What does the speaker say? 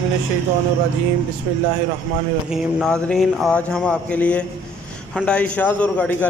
मिनश्शैतानिर्रजीम, बिस्मिल्लाहिर्रहमानिर्रहीम। नाज़रीन, आज हम आपके लिए हुंडई शाहज़ोर गाड़ी का।